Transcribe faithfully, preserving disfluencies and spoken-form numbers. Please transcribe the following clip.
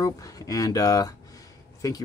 And uh, thank you.